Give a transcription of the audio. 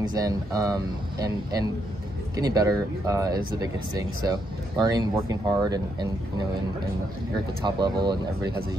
And getting better is the biggest thing. So learning, working hard, and you're at the top level, and everybody has a